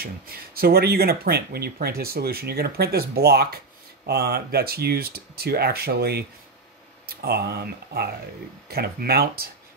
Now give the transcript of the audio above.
So what are you going to print when you print his solution? You're going to print this block that's used to actually kind of mount.